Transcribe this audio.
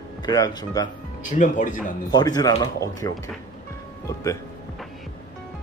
그냥 중간. 주면 버리진 않는. 버리진 않아? 오케이 오케이. 어때?